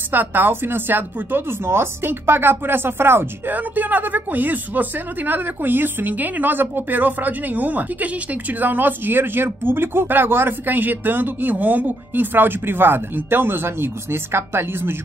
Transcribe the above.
Estatal financiado por todos nós tem que pagar por essa fraude? Eu não tenho nada a ver com isso, você não tem nada a ver com isso, ninguém de nós operou fraude nenhuma. O que que a gente tem que utilizar o nosso dinheiro, dinheiro público, para agora ficar injetando em rombo, em fraude privada? Então, meus amigos, nesse capitalismo de